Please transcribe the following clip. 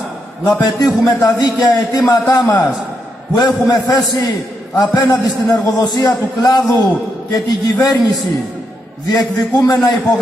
Να πετύχουμε τα δίκαια αιτήματά μας που έχουμε θέσει απέναντι στην εργοδοσία του κλάδου και την κυβέρνηση. Διεκδικούμε να υπογράψουμε.